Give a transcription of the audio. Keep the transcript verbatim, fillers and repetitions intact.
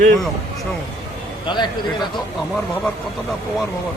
শোনো, শোনো, এটা তো আমার ভাবার কথা না, তোমার ভাবার।